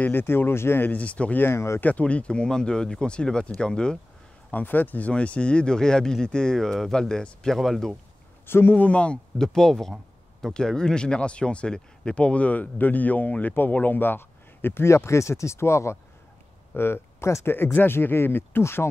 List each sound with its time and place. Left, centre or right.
0.0 s speech: left
0.8 s speech: left
1.4 s speech: left
1.8 s speech: left
4.5 s speech: left; by 7.9 s centre
8.5 s speech: left
8.7 s speech: left
9.4 s speech: centre; by 16.0 s left
16.7 s speech: left